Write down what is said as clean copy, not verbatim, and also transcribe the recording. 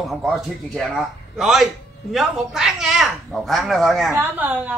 Không có ship chiếc xe nó. Rồi, nhớ một tháng nha. Một tháng đó thôi nha. Cảm ơn.